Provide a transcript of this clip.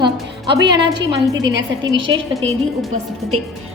अभियानाची माहिती देण्यासाठी विशेष प्रतिनिधी उपस्थित होते.